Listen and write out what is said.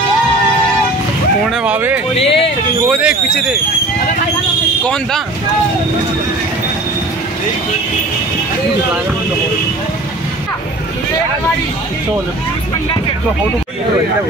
कौन है वहाँ पे? वो देख पीछे देख, कौन था?